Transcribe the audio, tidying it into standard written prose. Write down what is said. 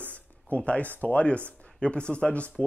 Contar histórias, eu preciso estar disposto.